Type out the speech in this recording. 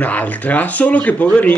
Un'altra, solo che poverino.